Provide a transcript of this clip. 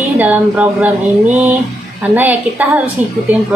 Dalam program ini, karena ya kita harus ngikutin.